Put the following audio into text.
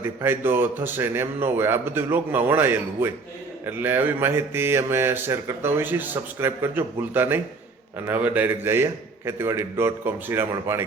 ફાયદો થશે ને એમ ન હોય, આ બધું વ્લોગમાં વણાયેલું હોય. એટલે આવી માહિતી અમે શેર કરતા હોઈએ છીએ. સબસ્ક્રાઈબ કરજો, ભૂલતા નહીં. અને હવે ડાયરેક્ટ જઈએ ખેતીવાડી.com શિરામણ પાણી.